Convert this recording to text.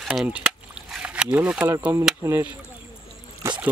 And yellow colour কম্বিনেশনের।